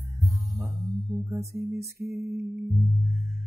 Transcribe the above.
Mampu kasih miskin.